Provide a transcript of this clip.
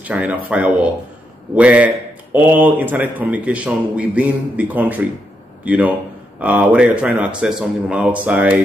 China firewall, where all internet communication within the country, you know, whether you're trying to access something from outside.